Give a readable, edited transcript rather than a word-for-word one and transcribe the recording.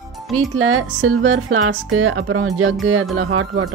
வீட்டில் silver flask, அப்புறம் jug, அதில் ஹாட் வாட்டர்.